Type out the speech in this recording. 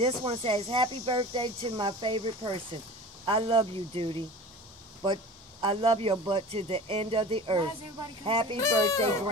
This one says, happy birthday to my favorite person. I love you, Doodie. But I love your butt to the end of the earth. Happy birthday,